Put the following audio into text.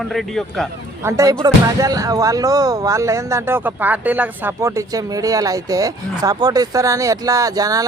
రెడ్డి యొక్క అంటే ఇప్పుడు ప్రజలు వాళ్ళు ఏంటంటే ఒక పార్టీలకు సపోర్ట్ ఇచ్చే మీడియాలు అయితే సపోర్ట్ ఇస్తారని ఎట్లా జనాల.